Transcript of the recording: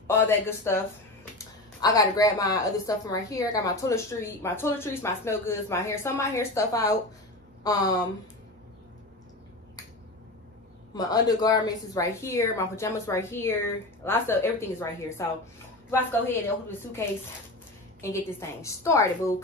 All that good stuff. I gotta grab my other stuff from right here. I got my toiletries, my smell goods, my hair, some of my hair stuff out. My undergarments is right here. My pajamas right here. Lots of everything is right here. So we about to go ahead and open the suitcase and get this thing started, boo.